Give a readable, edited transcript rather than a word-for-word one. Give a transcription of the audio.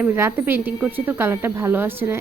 আমি রাতে পেন্টিং করছি তো কালারটা ভালো আসছে না।